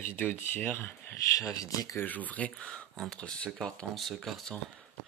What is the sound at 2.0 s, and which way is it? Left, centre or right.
Speech, left.